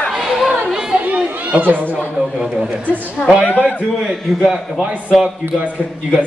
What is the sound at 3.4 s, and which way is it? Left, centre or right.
Speech, left.